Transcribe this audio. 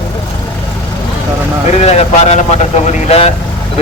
விருதுநகர் பாராளுமன்ற தொகுதியில.